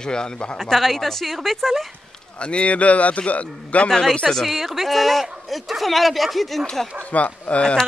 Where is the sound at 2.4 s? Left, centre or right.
Left.